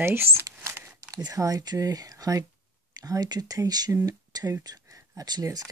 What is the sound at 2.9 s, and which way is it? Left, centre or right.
Speech, right.